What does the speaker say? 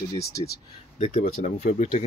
যে স্টিচ দেখতে পাচ্ছেন, এবং ফেব্রিকটা।